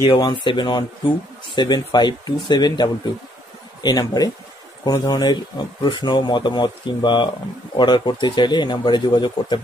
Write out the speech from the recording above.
01712752722 এই নাম্বারে কোনো ধরনের প্রশ্ন, মতামত কিংবা অর্ডার করতে চাইলে এই নাম্বারে যোগাযোগ করতে।